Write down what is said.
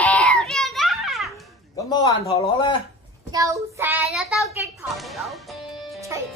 咁魔幻陀螺咧？又成日都擊陀螺。除。